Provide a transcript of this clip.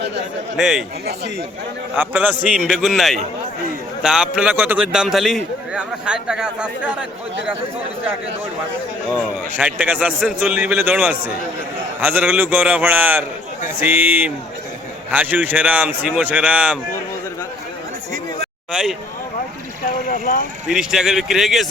নেই। আপনারা সিম বেগুন নাই, তা আপনারা কত করে দাম থালি? আমরা 60 টাকা চাচ্ছি, আর খদ্দের আছে 40 টাকা দৌড় মারছে। ও, 60 টাকা চাচ্ছেন, 40 বেলে দৌড় মারছে। হাজার হলেও গৌরাপাড়ার সিম, হাসু সেরাম, সিমও সেরাম। ভাই 30 টাকা করে বিক্রি হয়ে গেছে।